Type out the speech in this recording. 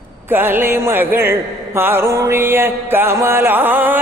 கலைமகள் அருளிய கமலா.